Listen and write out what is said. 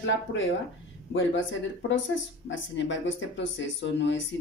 La prueba, vuelvo a hacer el proceso, mas sin embargo este proceso no es